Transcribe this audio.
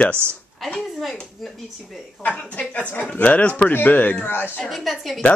Yes. I think this might be too big. Hold on. I don't think that's gonna That is pretty big. I think that's gonna be.